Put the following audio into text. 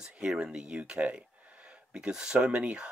Here in the UK, because so many